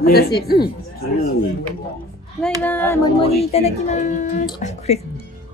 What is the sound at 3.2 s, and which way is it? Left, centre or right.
Speech, left.